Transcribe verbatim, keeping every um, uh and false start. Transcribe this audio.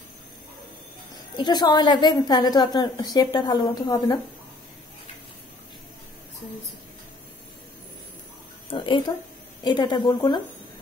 একটু সময় লাগবে, তাহলে তো আপনার শেপটা ভালো মতো হবে না। তো এই তো এটা একটা গোল করলাম।